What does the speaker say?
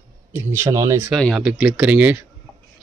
Ignition on है इसका, यहाँ पे क्लिक करेंगे।